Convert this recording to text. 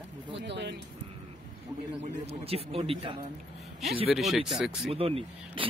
Muthoni. Chief Auditor. Chief She's very Auditor, sexy. Muthoni.